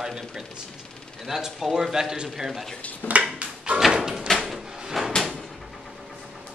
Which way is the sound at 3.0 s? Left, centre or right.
Left.